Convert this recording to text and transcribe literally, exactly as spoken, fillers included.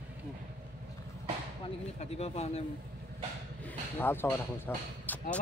পানীখিনি কাটিব পৰা নাই মই। ভাল চক এটা হৈছে।